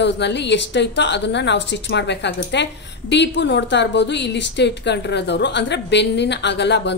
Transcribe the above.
ನಲ್ಲಿ ಎಷ್ಟೈತೋ ಅದನ್ನ ನಾವು ಸ್ಟಿಚ್ ಮಾಡಬೇಕಾಗುತ್ತೆ. ಡೀಪು ನೋಡ್ತಾ ಇರ್ಬೋದು, ಇಲ್ಲಿ ಇಷ್ಟೇ ಇಟ್ಕೊಂಡಿರೋದವರು, ಅಂದ್ರೆ ಬೆನ್ನಿನ ಅಗಲ ಬಂದು.